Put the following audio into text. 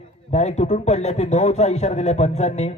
Direct तुटून पडले ते नोचा इशारा दिलाय पंचांनी.